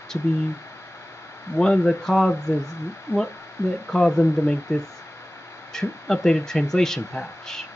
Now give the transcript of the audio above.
to be one of the causes that caused them to make this updated translation patch.